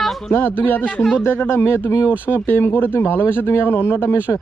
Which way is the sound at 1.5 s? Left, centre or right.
Left.